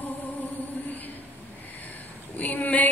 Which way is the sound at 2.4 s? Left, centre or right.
Left.